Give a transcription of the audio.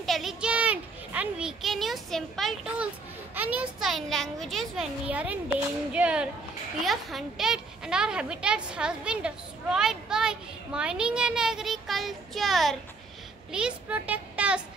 Intelligent and we can use simple tools and use sign languages when we are in danger. We are hunted and our habitats has been destroyed by mining and agriculture. Please protect us.